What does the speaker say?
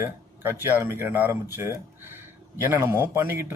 கட்சி ஆரம்பிக்கிறேன்னு ஆரம்பிச்சு என்னென்னமோ பண்ணிக்கிட்டு.